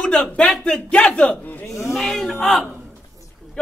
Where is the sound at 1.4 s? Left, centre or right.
Left.